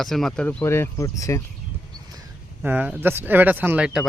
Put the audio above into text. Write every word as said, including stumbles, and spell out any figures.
গাছের মাথার উপরে উঠছে। জাস্ট এবারটা সানলাইটটা।